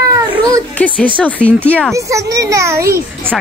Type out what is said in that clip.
Ruth. ¿Qué es eso, Cintia? Es sangre de nariz.